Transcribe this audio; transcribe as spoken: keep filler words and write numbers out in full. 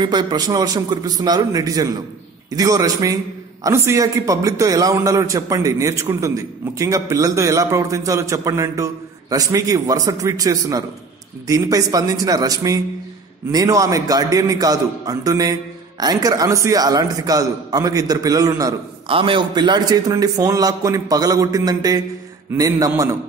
రష్మిపై ప్రశ్నల వర్షం కురిపిస్తున్నారు నెటిజన్లు. ఇదిగో రష్మి, అనసూయకి పబ్లిక్తో ఎలా ఉండాలో చెప్పండి, నేర్చుకుంటుంది. ముఖ్యంగా పిల్లలతో ఎలా ప్రవర్తించాలో చెప్పండి అంటూ రష్మికి వరుస ట్వీట్ చేస్తున్నారు. దీనిపై స్పందించిన రష్మి, నేను ఆమె గార్డియన్ని కాదు అంటూనే, యాంకర్ అనసూయ అలాంటిది కాదు, ఆమెకు ఇద్దరు పిల్లలున్నారు. ఆమె ఒక పిల్లాడి చేతి నుండి ఫోన్ లాక్కొని పగలగొట్టిందంటే నేను నమ్మను.